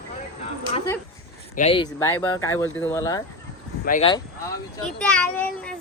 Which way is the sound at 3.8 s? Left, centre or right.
Left.